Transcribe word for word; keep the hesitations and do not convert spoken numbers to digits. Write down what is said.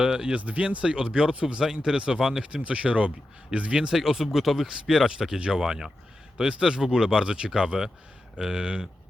Jest więcej odbiorców zainteresowanych tym, co się robi. Jest więcej osób gotowych wspierać takie działania. To jest też w ogóle bardzo ciekawe.